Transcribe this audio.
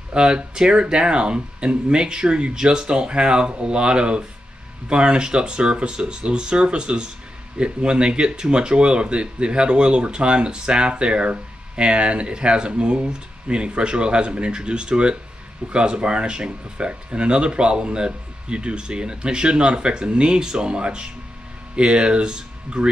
Tear it down and make sure you just don't have a lot of varnished up surfaces. Those surfaces, when they get too much oil, or if they've had oil over time that sat there and it hasn't moved, meaning fresh oil hasn't been introduced to it, will cause a varnishing effect. And another problem that you do see, and it should not affect the knee so much, is